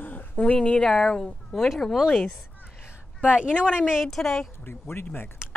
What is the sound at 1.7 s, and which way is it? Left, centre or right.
Speech, centre.